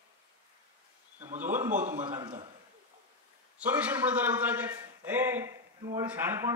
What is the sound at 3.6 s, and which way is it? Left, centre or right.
A man's voice, centre.